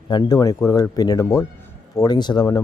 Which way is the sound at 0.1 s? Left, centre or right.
Centre.